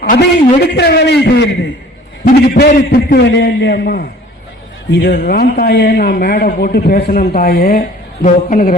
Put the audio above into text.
அதையும் எடுக்கிற வேலையும் செய்யறது. இதுக்கு பேரு திருட்டு வேலையா இல்லையாம்மா? இதுதான் தாயே நான் மேடை போட்டு பேசணும் தாயே. இந்த உட்காந்துக்கிற.